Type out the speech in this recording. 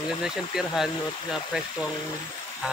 Maganda siyang tirhan at na presko ang.